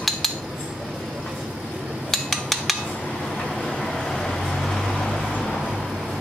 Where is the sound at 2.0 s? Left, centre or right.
Centre.